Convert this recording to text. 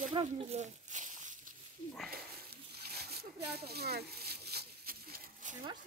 Я правда не знаю. Что прятал? Понимаешь?